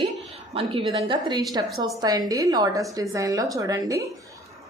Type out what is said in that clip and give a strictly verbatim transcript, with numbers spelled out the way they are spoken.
మనకి ఈ విధంగా త్రీ స్టెప్స్ వస్తాయండి లోటస్ డిజైన్లో చూడండి.